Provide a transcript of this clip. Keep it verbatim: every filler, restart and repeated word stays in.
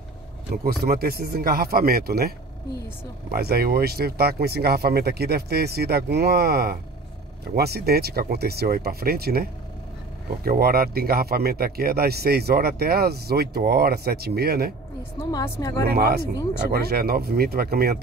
Não costuma ter esses engarrafamentos, né? Isso. Mas aí hoje você tá com esse engarrafamento aqui, deve ter sido alguma, algum acidente que aconteceu aí pra frente, né? Porque o horário de engarrafamento aqui é das seis horas até as oito horas, sete e meia, né? Isso, no máximo. E agora é nove e No máximo. Agora vinte, né? já é nove e vinte, vai caminhando.